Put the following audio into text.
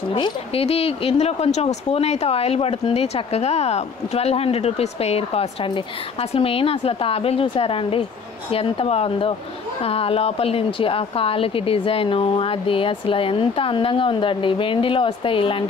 ఇది ఇందులో కొంచెం ఒక స్పూన్ అయితే ఆయిల్ పడుతుంది. చక్కగా 1200 rupees pair cost అండి. అసలు మెయిన్ అసలు తాబేలు చూసారా అండి ఎంత బాగుందో, లోపల నుంచి ఆ కాలుకి డిజైను అది అసలు ఎంత అందంగా ఉందండి. వెండిలో వస్తాయి ఇలాంటి.